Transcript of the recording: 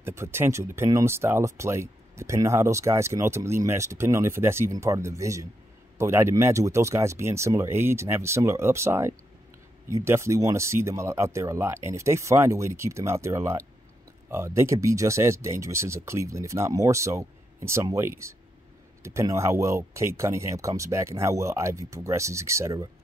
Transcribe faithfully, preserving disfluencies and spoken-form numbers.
The potential, depending on the style of play, depending on how those guys can ultimately mesh, depending on if that's even part of the vision. But I'd imagine with those guys being similar age and having similar upside, you definitely want to see them out there a lot. And if they find a way to keep them out there a lot, uh, they could be just as dangerous as a Cleveland, if not more so in some ways, depending on how well Cade Cunningham comes back and how well Ivey progresses, et cetera.